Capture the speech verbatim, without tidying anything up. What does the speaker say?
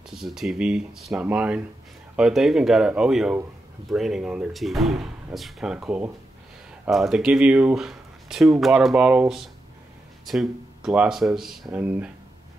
This is a T V. It's not mine. Oh, they even got an Oyo branding on their T V. That's kinda cool. Uh, they give you two water bottles, two glasses, and